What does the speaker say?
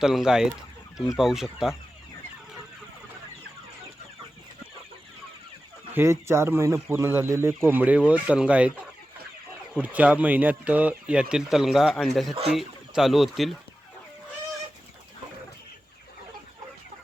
तलंगा आहेत, तुम्ही पाहू शकता. हे 4 महिने पूर्ण झालेले कोंबडे व तलंगा आहेत. पुढच्या महिन्यात यातील तलंगा अंड्यासाठी चालू होतील.